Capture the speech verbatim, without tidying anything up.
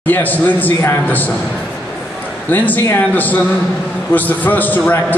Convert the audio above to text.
Yes, Lindsay Anderson. Lindsay Anderson was the first director.